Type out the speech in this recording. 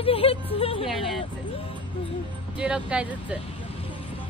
嫌いなやつ。16回ずつ。